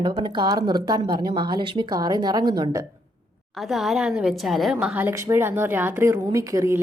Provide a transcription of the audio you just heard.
അപ്പോൾ പിന്നെ കാർ നിർത്താൻ പറഞ്ഞു. മഹാലക്ഷ്മി കാറിൽ നിന്ന് ഇറങ്ങുന്നുണ്ട്. അതാരാന്ന് വെച്ചാൽ മഹാലക്ഷ്മിയുടെ അന്ന് രാത്രി റൂമിൽ കയറിയില്ലേ.